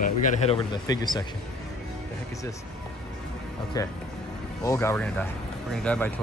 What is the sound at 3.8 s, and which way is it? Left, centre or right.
Speech, centre.